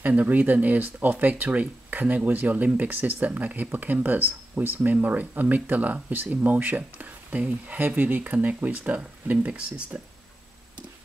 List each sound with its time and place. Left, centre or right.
0.0 s speech: right